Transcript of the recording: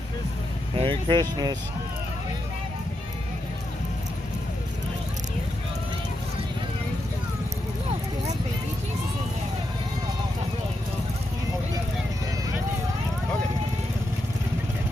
Merry Christmas. Look, they have baby Jesus in there. Not really, but. Okay.